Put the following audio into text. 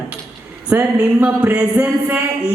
Sir, ನಿಮ್ಮ ಪ್ರೆಸೆನ್ಸೇ.